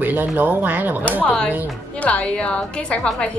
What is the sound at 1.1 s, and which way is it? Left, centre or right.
A woman's voice, centre.